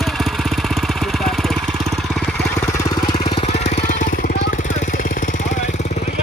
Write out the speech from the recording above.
Get backwards. All right.